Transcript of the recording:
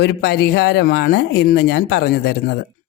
ഒരു പരിഹാരമാണ് ഇന്ന് ഞാൻ പറഞ്ഞു തരുന്നത്.